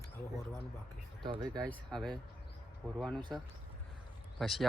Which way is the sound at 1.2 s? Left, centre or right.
Centre.